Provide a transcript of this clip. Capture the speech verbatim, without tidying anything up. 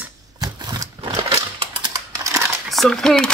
Some